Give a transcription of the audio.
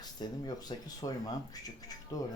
İstedim. Yoksa ki soymam. Küçük küçük doğradım.